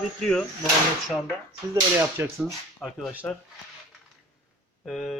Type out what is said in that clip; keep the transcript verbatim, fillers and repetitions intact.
Sabitliyor Muhammed şu anda. Siz de öyle yapacaksınız arkadaşlar. Ee,